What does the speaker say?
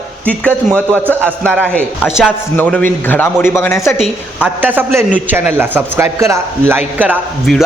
तितकंच महत्त्वाचं असणार आहे. अशाच नवनवीन घडामोडी बघण्यासाठी आत्ताच आपल्या न्यूज चॅनलला सबस्क्राईब करा, लाईक करा, व्हिडिओ.